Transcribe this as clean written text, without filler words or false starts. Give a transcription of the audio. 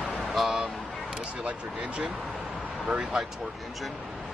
It's the electric engine, very high torque engine.